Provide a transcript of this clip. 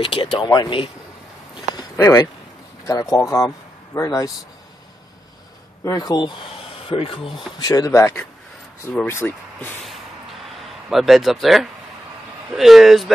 Yeah, don't mind me. Anyway, got a Qualcomm. Very nice. Very cool. Very cool. I'll show you the back. This is where we sleep. My bed's up there. His bed.